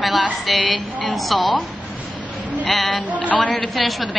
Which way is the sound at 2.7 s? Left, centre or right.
Centre.